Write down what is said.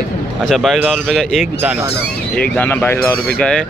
अच्छा, 22,000 रुपये का एक दाना, एक दाना 22,000 रुपये का है।